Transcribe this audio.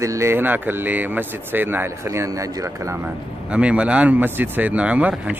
اللي هناك اللي مسجد سيدنا علي، خلينا نأجل الكلام عنه. أميم الآن مسجد سيدنا عمر.